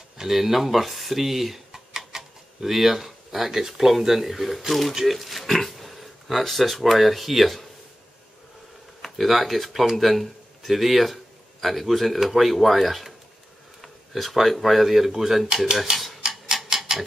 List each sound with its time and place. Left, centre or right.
0.3 s speech: centre
1.7 s a sound: centre
3.1 s speech: centre
9.0 s speech: centre
16.2 s tick-tock: centre